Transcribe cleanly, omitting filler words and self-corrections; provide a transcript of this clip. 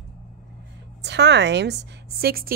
Times 60